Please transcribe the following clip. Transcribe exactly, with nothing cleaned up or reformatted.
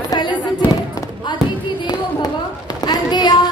Felicitate Atithi Devo Bhava, and they are.